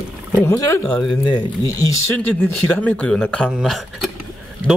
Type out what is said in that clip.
面白いのはあれね、一瞬でひらめくような勘が。